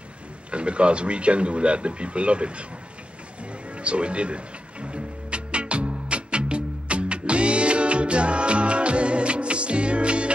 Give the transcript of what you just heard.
And because we can do that, the people love it. So we did it. Little darling, stir it.